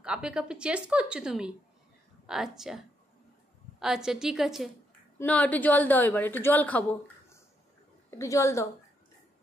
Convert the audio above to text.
কাপে কাপে চেস করছো তুমি? আচ্ছা আচ্ছা ঠিক আছে, না একটু জল দাও, এবার একটু জল খাবো, একটু জল দাও।